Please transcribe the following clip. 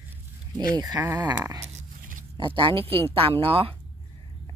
นี่ค่ะ นะจ๊ะนี่กิ่งต่ำเนาะ